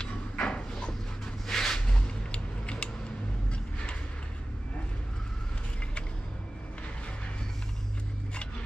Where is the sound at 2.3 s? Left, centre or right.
Left.